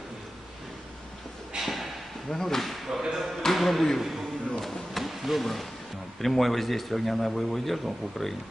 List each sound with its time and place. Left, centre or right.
1.6 s a sound: centre
2.3 s speech: centre
2.9 s speech: centre
3.4 s speech: centre
3.9 s a sound: centre
6.2 s speech: centre